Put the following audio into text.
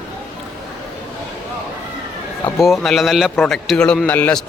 അപ്പോൾ നല്ല നല്ല പ്രൊഡക്റ്റുകളും നല്ല